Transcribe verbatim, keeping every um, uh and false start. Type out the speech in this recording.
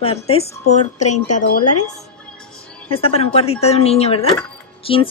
Partes por treinta dólares. Esta para un cuartito de un niño, ¿verdad? quince.